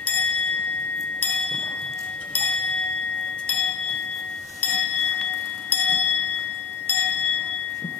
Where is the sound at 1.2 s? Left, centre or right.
Centre.